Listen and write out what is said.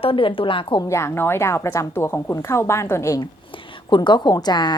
ต้นเดือนตุลาคมอย่างน้อยดาวประจำตัวของคุณเข้าบ้านตนเอง คุณก็คงจะ